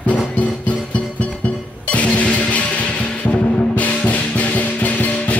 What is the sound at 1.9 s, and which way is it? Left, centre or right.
Music, left.